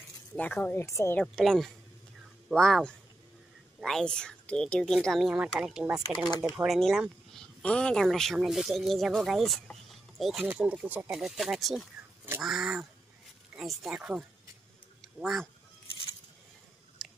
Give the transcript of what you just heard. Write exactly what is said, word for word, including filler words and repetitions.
দেখো, it's aeroplane. Wow guys, তো এটিও কিন্তু আমি আমার কালেক্টিং বাস্কেটের মধ্যে ভরে নিলাম। অ্যান্ড আমরা সামনের দিকে এগিয়ে যাব গাইস। এইখানে কিন্তু কিছু একটা দেখতে পাচ্ছি। ওয়াও গাইস, দেখো, ওয়াও।